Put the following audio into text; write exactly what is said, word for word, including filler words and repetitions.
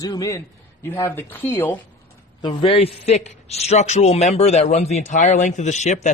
Zoom in, you have the keel, the very thick structural member that runs the entire length of the ship. That